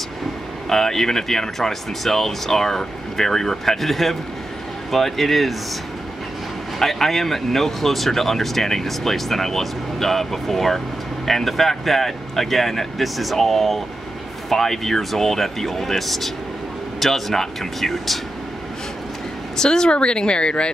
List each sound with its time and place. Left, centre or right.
0.7 s speech: centre
6.8 s speech: centre
19.5 s speech: centre